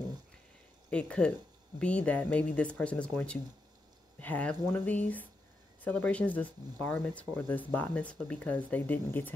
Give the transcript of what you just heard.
It could be that maybe this person is going to have one of these celebrations, this bar mitzvah or this bat mitzvah, because they didn't get to